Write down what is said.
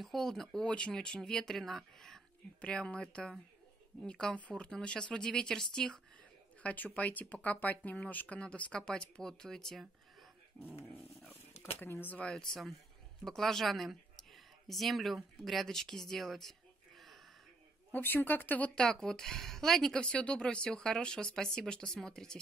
Холодно, очень-очень ветрено. Прям это некомфортно. Но сейчас вроде ветер стих. Хочу пойти покопать немножко. Надо вскопать под эти, как они называются, баклажаны. Землю, грядочки сделать. В общем, как-то вот так вот. Ладненько, всего доброго, всего хорошего. Спасибо, что смотрите.